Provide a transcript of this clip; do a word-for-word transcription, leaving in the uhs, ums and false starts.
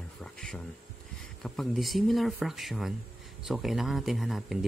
Fraction. Kapag dissimilar fraction, so kailangan natin hanapin.